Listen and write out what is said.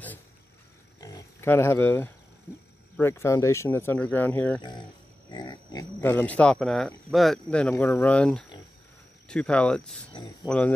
Kind of have a brick foundation that's underground here that I'm stopping at, but then I'm going to run two pallets, one on